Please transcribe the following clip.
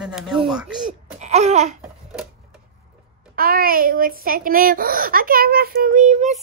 In that mailbox. All right, let's check the mail. I got referee.